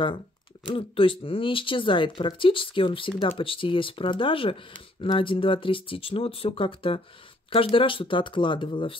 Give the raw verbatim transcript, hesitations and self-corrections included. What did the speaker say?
Ну, то есть не исчезает практически, он всегда почти есть в продаже на один, два, три стич. Но вот все как-то каждый раз что-то откладывала.